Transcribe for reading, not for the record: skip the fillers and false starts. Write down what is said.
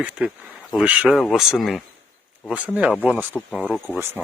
Лише восени. Восени або наступного року весною.